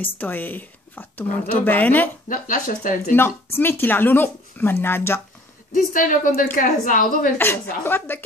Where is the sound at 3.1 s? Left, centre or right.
Left.